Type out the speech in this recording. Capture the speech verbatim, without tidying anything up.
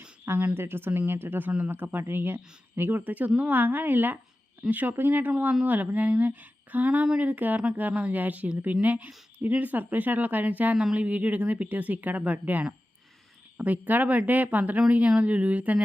അങ്ങനത്തെ ഡ്രസ്സുണ്ട്, ഇങ്ങനത്തെ ഡ്രസ്സുണ്ടെന്നൊക്കെ പറഞ്ഞിട്ട് എനിക്ക് എനിക്ക് പ്രത്യേകിച്ച് ഒന്നും വാങ്ങാനില്ല, ഷോപ്പിങ്ങിനായിട്ട് നമ്മൾ വന്നതല്ല. അപ്പോൾ ഞാനിങ്ങനെ കാണാൻ വേണ്ടി ഒന്ന് കയറണം കയറണം എന്ന് വിചാരിച്ചിരുന്നു. പിന്നെ ഇതിനൊരു സർപ്രൈസ് ആയിട്ടുള്ള കാര്യം വെച്ചാൽ നമ്മൾ ഈ വീഡിയോ എടുക്കുന്നത് പിറ്റേ ദിവസം ഇക്കയുടെ ബർത്ത്ഡേ ആണ്. അപ്പോൾ ഇക്കയുടെ ബർത്ത്ഡേ പന്ത്രണ്ട് മണിക്ക് ഞങ്ങൾ ലുലുവിൽ തന്നെ.